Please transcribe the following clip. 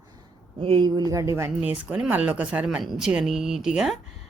ఈ ఉల్లిగడ్డ ఇవన్నీ వేసుకొని మళ్ళీ ఒకసారి మంచిగా నీట్గా.